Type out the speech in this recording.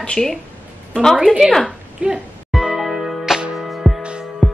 You after dinner. Yeah.